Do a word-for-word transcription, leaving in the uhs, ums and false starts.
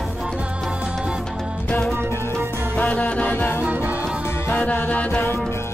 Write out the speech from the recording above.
Ba-da-da-dum, ba-da-da-dum.